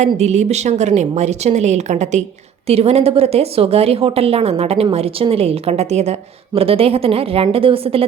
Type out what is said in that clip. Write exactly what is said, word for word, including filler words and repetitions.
ദിലീപ് ശങ്കറിനെ മരിച്ച നിലയിൽ കണ്ടെത്തി. തിരുവനന്തപുരത്തെ സ്വകാര്യ ഹോട്ടലിലാണ് നടനെ മരിച്ച നിലയിൽ കണ്ടെത്തിയത്. മൃതദേഹത്തിന് രണ്ട് ദിവസത്തിലധികം.